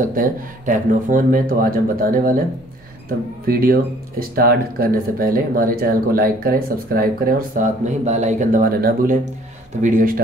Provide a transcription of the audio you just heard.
सकते हैं techno phone में, तो आज हम बताने वाले हैं। तो वीडियो स्टार्ट करने से पहले हमारे चैनल को लाइक करें, सब्सक्राइब करें और साथ में ही बेल आइकन दबाना ना भूलें। तो वीडियो स्टार्ट।